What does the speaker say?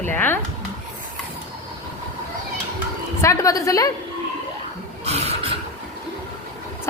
சாப்பிட்டு பார்த்துட்டு சொல்லு.